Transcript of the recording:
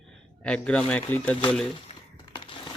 1 গ্রাম 1 litre জলে।